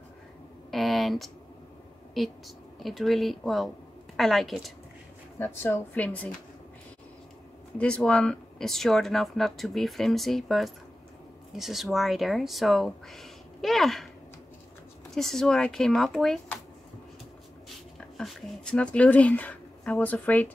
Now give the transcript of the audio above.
And it really, well, I like it. Not so flimsy. This one is short enough not to be flimsy, but this is wider. So yeah, this is what I came up with. Okay, it's not glued in. I was afraid.